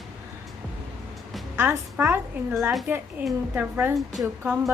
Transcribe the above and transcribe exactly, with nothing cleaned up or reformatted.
As part in the larger intervention to combat.